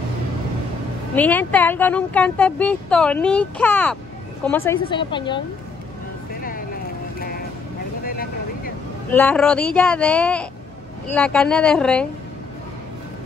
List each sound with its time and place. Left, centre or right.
1.1 s a woman's voice: centre
7.2 s vehicle: left
9.1 s speech: centre